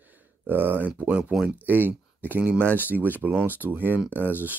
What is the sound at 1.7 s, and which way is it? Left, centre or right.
Speech, right.